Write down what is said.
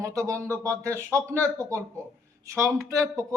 মমতা বন্দ্যোপাধ্যায়ের স্বপ্নের প্রকল্প, স্বপ্নের প্রকল্প।